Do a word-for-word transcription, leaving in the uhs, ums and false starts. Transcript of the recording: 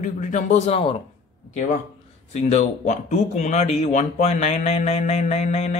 குட்டி குட்டி நம்பர்ஸ்லாம் வரும், ஓகேவா? ஸோ இந்த டூக்கு முன்னாடி one point nine nine nine nine nine nine.